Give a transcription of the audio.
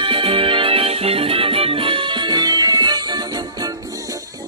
(no speech)